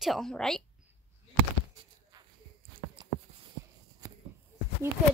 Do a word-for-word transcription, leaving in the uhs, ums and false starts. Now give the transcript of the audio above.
Till, right? You could.